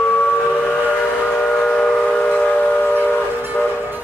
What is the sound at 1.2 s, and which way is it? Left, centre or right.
Train, left.